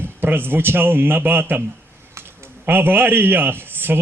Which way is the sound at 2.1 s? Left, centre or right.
Right.